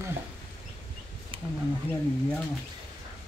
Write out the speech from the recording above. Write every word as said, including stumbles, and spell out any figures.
Amanecí aliviado.